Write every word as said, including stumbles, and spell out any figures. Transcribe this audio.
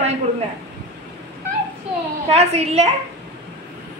வாங்கி கொடுங்க. காசு இல்லை.